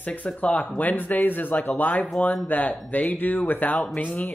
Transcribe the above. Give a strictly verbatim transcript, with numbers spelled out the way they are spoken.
Six o'clock. Wednesdays is like a live one that they do without me.